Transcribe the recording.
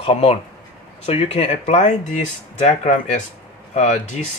Common. So you can apply this diagram as DC.